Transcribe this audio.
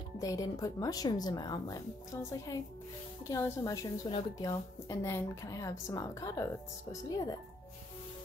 They didn't put mushrooms in my omelet. So I was like, hey, like, you know, there's some mushrooms, but no big deal. And then can I have some avocado that's supposed to be with it?